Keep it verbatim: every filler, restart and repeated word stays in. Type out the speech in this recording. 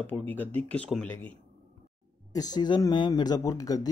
की गद्दी किसको मिलेगी। इस सीज़न में मिर्ज़ापुर की गद्दी।